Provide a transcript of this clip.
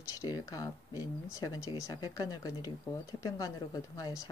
7일 갑인 세 번째 기사 백관을 거느리고 태평관으로 거둥하여.